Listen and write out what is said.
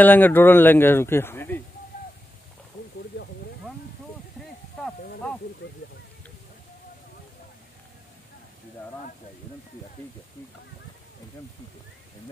लेंगे ड्रोन लेंगे, रुकिए। 1 2 3 स्टार्ट। सीधा आराम से आइए, एकदम सीधा, ठीक है, ठीक है, एकदम ठीक है।